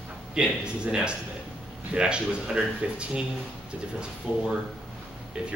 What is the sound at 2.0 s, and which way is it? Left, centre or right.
Speech, centre.